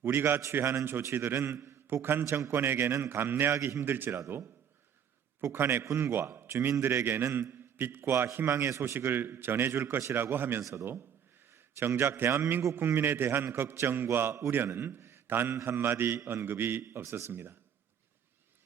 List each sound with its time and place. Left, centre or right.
0.0 s a man's voice: right
5.4 s a man's voice: right
5.8 s a man's voice: right
10.6 s a man's voice: right
11.5 s a man's voice: right